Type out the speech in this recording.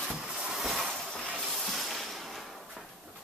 (no speech)